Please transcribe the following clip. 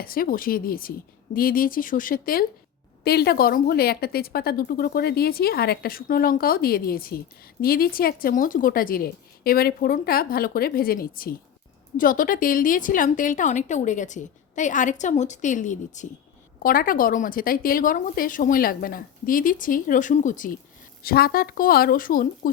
গ্যাসে বসিয়ে দিয়েছি। দিয়ে দিয়েছি সর্ষের তেল। তেলটা গরম হলে একটা তেজপাতা দুটুকরো করে দিয়েছি আর একটা শুকনো লঙ্কাও দিয়ে দিয়েছি। দিয়ে দিচ্ছি এক চামচ গোটা জিরে। এবারে ফোড়নটা ভালো করে ভেজে নিচ্ছি। যতটা তেল দিয়েছিলাম তেলটা অনেকটা উড়ে গেছে, তাই আরেক চামচ তেল দিয়ে দিচ্ছি। কড়াটা গরম আছে, তাই তেল গরম হতে সময় লাগবে না। দিয়ে দিচ্ছি রসুন কুচি, 7-8 কোয়া রসুন।